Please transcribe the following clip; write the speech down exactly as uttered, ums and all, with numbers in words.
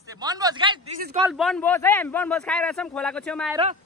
Vanbhoj guys, this is called वनभोज है। हामी वनभोज खाइरहेछौँ खोलाको छेउमा आएर।